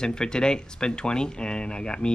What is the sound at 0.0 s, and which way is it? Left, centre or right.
Speech, centre.